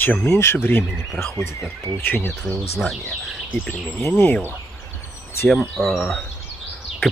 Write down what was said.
Чем меньше времени проходит от получения твоего знания и применения его, тем